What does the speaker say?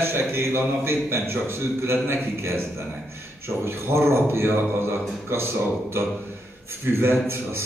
Se kél a nap, éppen csak szürkület, neki kezdenek. És ahogy harapja az a kasza ott a füvet, a